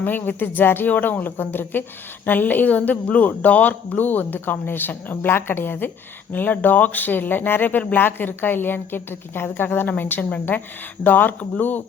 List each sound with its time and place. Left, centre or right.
0.0 s a woman's voice: left